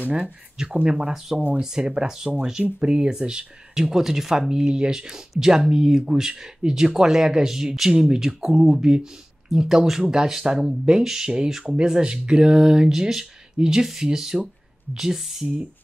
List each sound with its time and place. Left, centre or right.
0.8 s speech: centre